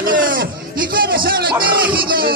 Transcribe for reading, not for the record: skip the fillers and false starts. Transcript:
¿Y cómo se habla en México?